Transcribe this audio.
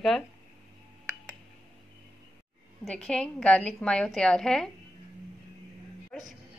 देखें, गार्लिक मायो तैयार है।